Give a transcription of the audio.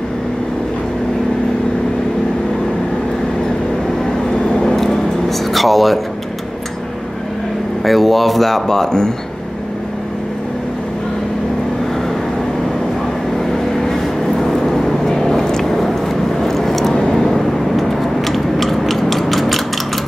Call it. I love that button.